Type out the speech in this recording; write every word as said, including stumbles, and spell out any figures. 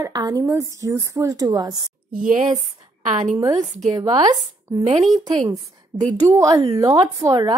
Animals useful to us? Yes, animals give us many things. They do a lot for us.